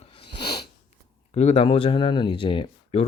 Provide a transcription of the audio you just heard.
그리고 나머지 하나는 이제.